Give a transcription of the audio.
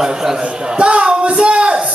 再来一下。大家好，我们是。